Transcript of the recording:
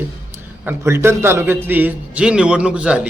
आणि फलटण तालुक्यातली जी निवडणूक झाली.